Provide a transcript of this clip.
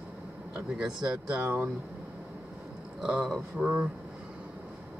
I think I sat down for